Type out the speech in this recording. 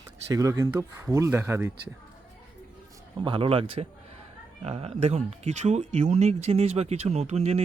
সেগুলো কিন্তু ফুল দেখা দিচ্ছে, ভালো লাগছে। দেখুন, কিছু ইউনিক জিনিস বা কিছু নতুন জিনিস।